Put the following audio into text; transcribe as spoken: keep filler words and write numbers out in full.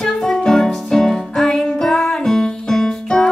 Of the North Sea. I am brawny and strong.